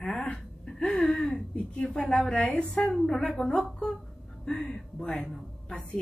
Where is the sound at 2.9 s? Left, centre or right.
Centre.